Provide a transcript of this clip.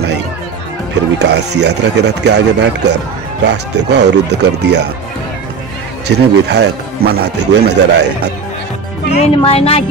बनाई। फिर विकास यात्रा के रथ के आगे बैठकर रास्ते को अवरुद्ध कर दिया, जिन्हें विधायक मनाते हुए नजर आए। 3 महीना।